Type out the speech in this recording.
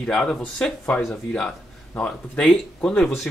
Virada, você faz a virada. Porque daí, quando você